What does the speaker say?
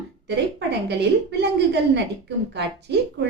திரைப்படங்களில் விலங்குகள் நடிக்கும் காட்சி.